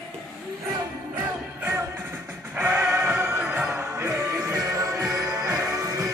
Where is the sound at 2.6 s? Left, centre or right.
Right.